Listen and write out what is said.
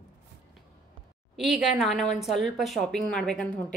ಈಗ ನಾನು ಒಂದು ಸ್ವಲ್ಪ ಶಾಪಿಂಗ್ ಮಾಡ್ಬೇಕಂತ ಹೊಂಟೆ.